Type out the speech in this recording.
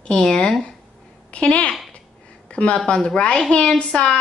In, connect. Come up on the right hand side.